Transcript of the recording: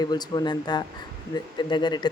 Table spoon అంత పెద్ద గరిటె.